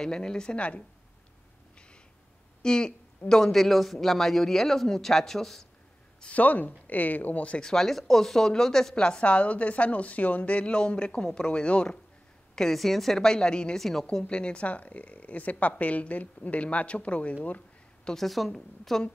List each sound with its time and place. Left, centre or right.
0.0 s a man's voice: centre
2.6 s a woman's voice: centre
6.2 s speech: left
7.6 s a man's voice: centre
12.5 s a man's voice: centre
13.7 s a woman's voice: centre
14.0 s speech: left
18.0 s a woman's voice: centre